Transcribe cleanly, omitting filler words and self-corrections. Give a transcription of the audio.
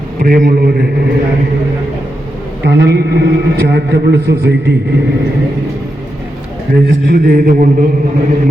പ്രിയമുള്ളവരെ, tunnel charitable society register ചെയ്തുകൊണ്ട്.